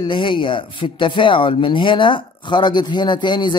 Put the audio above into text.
اللي هي في التفاعل من هنا خرجت هنا تاني. زي.